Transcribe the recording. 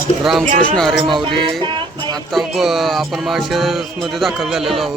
रामकृष्ण हरी माऊली. आता आपण माळशिरसमध्ये दाखल झालेलो आहोत.